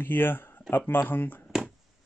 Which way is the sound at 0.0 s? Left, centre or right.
Left.